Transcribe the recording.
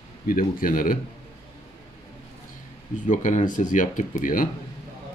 Bir de bu kenarı. Biz lokal anestezi yaptık buraya.